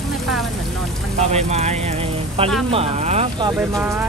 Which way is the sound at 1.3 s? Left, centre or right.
Right.